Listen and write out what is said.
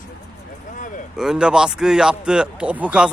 Önde baskı yaptı. Topu kazandı.